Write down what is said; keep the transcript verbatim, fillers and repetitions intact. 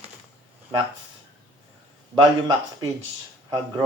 Max Value Max Feeds Hog.